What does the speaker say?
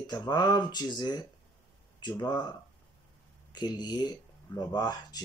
तमाम चीज़ें जुमा के लिए मुबाह।